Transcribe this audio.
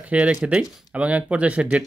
খেয়ে রেখে দেয় এবং এক পর্যায়ে সে ডেড।